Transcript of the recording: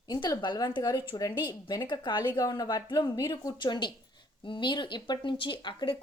ఇంతలో బల్వంత్ గారు, చూడండి, వెనక ఖాళీగా ఉన్న వాటిలో మీరు కూర్చోండి, మీరు ఇప్పటి నుంచి అక్కడే.